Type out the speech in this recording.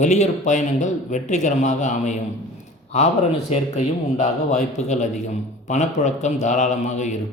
வெளியூர் பயணங்கள் வெற்றிகரமாக அமையும். ஆபரண சேர்க்கையும் உண்டாக வாய்ப்புகள் அதிகம். பணப்புழக்கம் தாராளமாக இருக்கும்.